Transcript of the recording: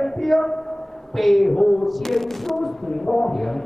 兵，白虎仙书随我行。